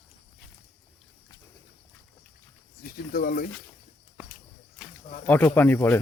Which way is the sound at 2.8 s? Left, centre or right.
Left.